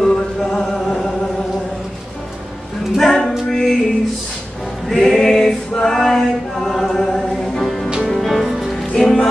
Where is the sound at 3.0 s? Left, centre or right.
Centre.